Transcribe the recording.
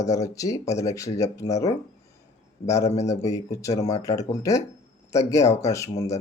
ధర వచ్చి 10 లక్షలు చెప్తున్నారు. బేరం మీద పోయి కూర్చొని మాట్లాడుకుంటే తగ్గే అవకాశం ఉందండి.